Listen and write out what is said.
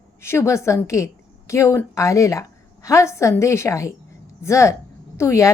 शुभ संकेत घेऊन आलेला हा संदेश आहे. जर तू याला